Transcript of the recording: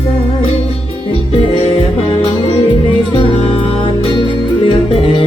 ใจ เห็นแต่มาลัยในศาลเหลือแต่